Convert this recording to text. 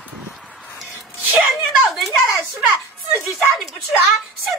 天天到人家来吃饭，自己家里不去啊！现。